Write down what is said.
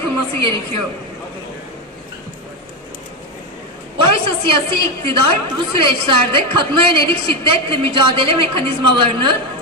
Yapılması gerekiyor. Oysa siyasi iktidar bu süreçlerde kadına yönelik şiddetle mücadele mekanizmalarını